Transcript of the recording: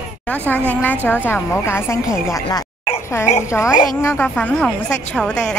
如果想影呢，最好就唔好揀星期日啦。除咗影嗰個粉紅色草地。